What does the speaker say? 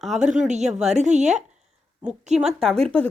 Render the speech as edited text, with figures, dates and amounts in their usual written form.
அவர்களுடைய வருகையை முக்கியமாக தவிர்ப்பது.